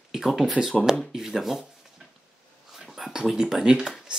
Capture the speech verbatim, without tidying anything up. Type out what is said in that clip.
Et quand on fait soi-même, évidemment, bah, pour y dépanner,